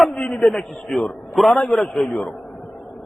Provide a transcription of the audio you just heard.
Dini demek istiyor. Kur'an'a göre söylüyorum.